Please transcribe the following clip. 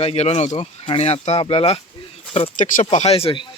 काय गेलो नव्हतो आणि आता आपल्याला प्रत्यक्ष पाहायचं आहे.